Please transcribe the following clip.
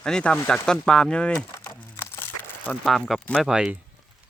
อันนี้ทำจากต้นปาล์มใช่ไหมพี่ ต้นปาล์มกับไม้ไผ่